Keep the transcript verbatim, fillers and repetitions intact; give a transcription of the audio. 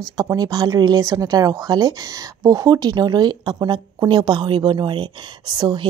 আপুনি ভাল ৰিলেশ্যন এটা ৰখালে বহুত দিনলৈ আপোনাক কোনেও পাহৰিব নোৱাৰে। চ' সেই।